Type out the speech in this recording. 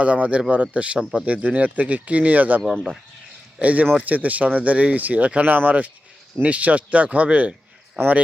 আমাদের ভারতের সম্পদ। এই দুনিয়া থেকে কি নিয়ে যাব আমরা? এই যে মসজিদের সামনে দাঁড়িয়ে গেছি, এখানে আমার নিঃশ্বাস ত্যাগ হবে আমার।